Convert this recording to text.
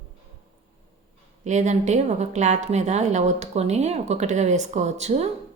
లేదంటే ఒక క్లాత్ మీద ఇలా ఒత్తుకొని ఒక్కొక్కటిగా వేసుకోవచ్చు.